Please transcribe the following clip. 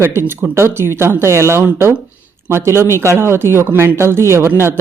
కట్టించుకుంటావు, జీవితాంతం ఎలా ఉంటావు? మధ్యలో మీ కళావతి ఒక మెంటల్ది, ఎవరిని అర్థం.